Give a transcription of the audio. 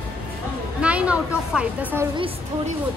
9 out of 5. The service थोड़ी बहुत।